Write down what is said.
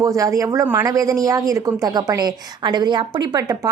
போது அது எவ்வளோ மனவேதனையாக இருக்கும் தகப்பனே. ஆண்டவரே, அப்படிப்பட்ட.